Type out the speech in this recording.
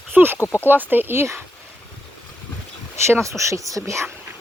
Сушку покласти і ще насушити собі.